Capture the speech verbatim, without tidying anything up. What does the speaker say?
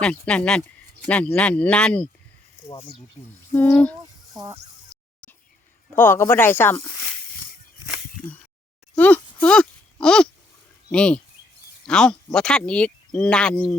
นั่นนั่นนั่นนั่นนั่นนั่น ว่ามันดุดดุน อืม พ่อก็บ่ได้ซ้ำอื้ออื้ออื้อนี่ เอาบ่ทันอีก นั่น